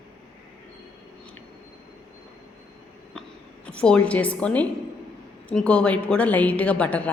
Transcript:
Fold చేసుకొని ఇంకోవైపు కూడా లైట్గా బటర్.